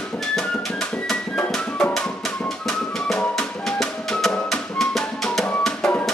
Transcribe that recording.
(no speech)